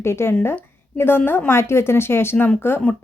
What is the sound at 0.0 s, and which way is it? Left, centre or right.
Speech, left.